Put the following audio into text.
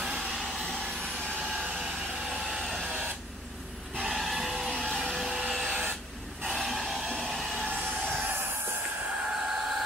(no speech)